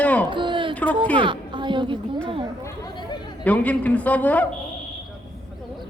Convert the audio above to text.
그 초록팀. 초가 아, 여기 있구나. 영김팀 서브.